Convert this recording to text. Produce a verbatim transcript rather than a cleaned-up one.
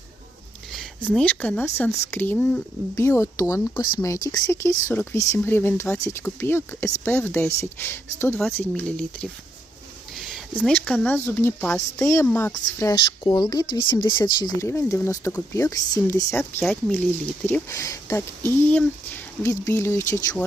Знижка на санскрін Bioton Cosmetics якийсь сорок вісім гривень двадцять копійок, S P F десять, сто двадцять мілілітрів. Знижка на зубні пасти Max Fresh Colgate вісімдесят шість гривень дев'яносто копійок, сімдесят п'ять мілілітрів. Так, і відбілююча чорна.